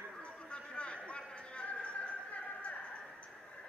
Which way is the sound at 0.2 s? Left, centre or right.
Left.